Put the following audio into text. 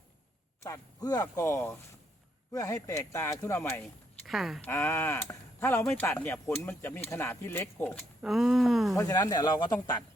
ตัดเพื่อก่อเพื่อให้แตกตาขึ้นมาใหม่ ค่ะ ถ้าเราไม่ตัดเนี่ยผลมันจะมีขนาดที่เล็กกว่า อ๋อ เพราะฉะนั้นเนี่ยเราก็ต้องตัด